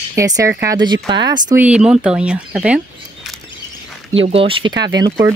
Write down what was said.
É cercado de pasto e montanha, tá vendo? E eu gosto de ficar vendo o pôr